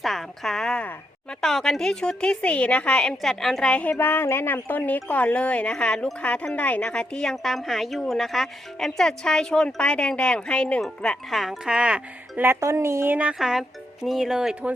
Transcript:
3 ค่ะ มาต่อกันที่ชุดที่ 4 นะคะแอมจัดอะไรให้บ้างแนะนำต้นนี้ก่อนเลยนะคะ ลูกค้าท่านใดนะคะ ที่ยังตามหาอยู่นะคะ แอมจัดชายชนป้ายแดงๆให้ 1 กระถางค่ะ และต้นนี้นะคะ นี่เลยโทน